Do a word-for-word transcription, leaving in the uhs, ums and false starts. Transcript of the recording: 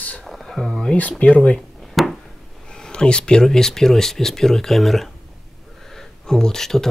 Из первой, из первой, из первой, из первой камеры. Вот, что там.